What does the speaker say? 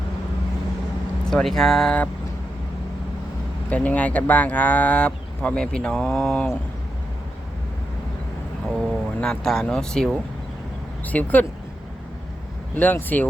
สวัสดีครับ เป็นยังไงกันบ้างครับพ่อแม่พี่น้อง โอ้หน้าตาเนาะสิว สิวขึ้น เรื่องสิว